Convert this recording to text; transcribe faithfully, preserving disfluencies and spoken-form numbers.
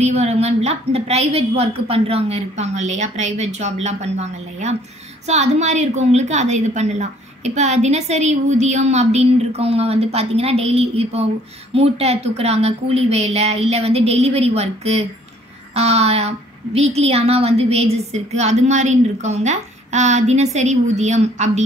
வரவங்கலாம் இந்த private work பண்ணுறவங்க இருப்பாங்க இல்லையா, ப்ரைவேட் ஜாப்லாம் பண்ணுவாங்க இல்லையா, ஸோ அது மாதிரி இருக்கவங்களுக்கு அதை இது பண்ணலாம். இப்போ தினசரி ஊதியம் அப்படின்னு இருக்கவங்க வந்து பார்த்திங்கன்னா டெய்லி இப்போ மூட்டை தூக்குறாங்க, கூலி வேலை, இல்லை வந்து delivery work, weekly ஆனால் வந்து வேஜஸ் இருக்குது, அது மாதிரின்னு இருக்கவங்க தினசரி ஊதியம் அப்படி.